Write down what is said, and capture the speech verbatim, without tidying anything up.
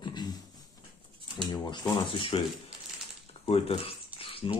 У него. Что у нас еще есть? Какой-то шнур.